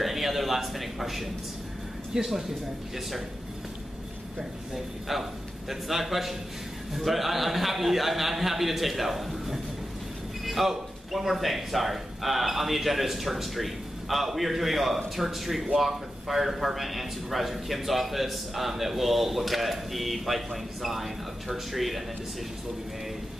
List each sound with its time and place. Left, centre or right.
0.0 s a man's voice: centre
2.1 s speech: centre
4.4 s a man's voice: centre